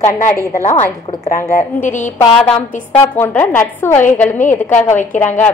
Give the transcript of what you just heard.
கண்ணாடி இதெல்லாம் வாங்கி கொடுக்குறாங்க. முந்திரி, பாதாம், பிஸ்தா போன்ற நட்ஸ் வகைகளுமே எதுக்காக வைக்கிறாங்க?